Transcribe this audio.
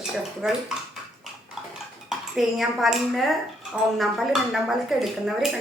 ഷെഫുകൾ തേങ്ങാപ്പാലിന്റെ ഒന്നാം പാൽ രണ്ടാം പാലൊക്കെ എടുക്കുന്നവരെ.